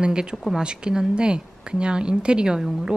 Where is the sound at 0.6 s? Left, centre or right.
Centre.